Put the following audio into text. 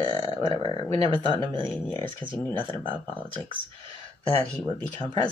Whatever. We never thought in a million years, because he knew nothing about politics, that he would become president.